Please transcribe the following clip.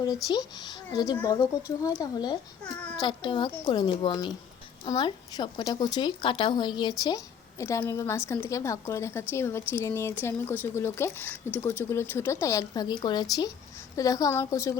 করেছি। যদি বড় কচু হয় তাহলে চারটে ভাগ করে নেব আমি। আমার সবকটা কচুই কাটা হয়ে গিয়েছে। এটা আমি এবার মাঝখান থেকে ভাগ করে দেখাচ্ছি। এভাবে চিড়ে নিয়েছি আমি কচুগুলোকে। যদি কচুগুলো ছোটো তাই এক ভাগই করেছি। তো দেখো আমার কচুগুলো।